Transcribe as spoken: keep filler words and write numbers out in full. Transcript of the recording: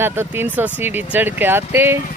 तो तीन सौ सीढ़ी चढ़ के आते।